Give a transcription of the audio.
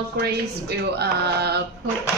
Grace will put.